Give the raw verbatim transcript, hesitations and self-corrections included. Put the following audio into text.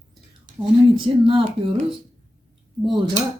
Onun için ne yapıyoruz? Bolca.